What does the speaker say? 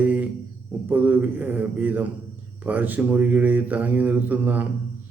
30 വീതം. പാർശ്വമുറികളെ താങ്ങി നിർത്തുന്ന.